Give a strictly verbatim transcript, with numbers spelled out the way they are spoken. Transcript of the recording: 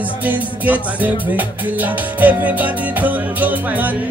Business gets so regular. Everybody turn gunman.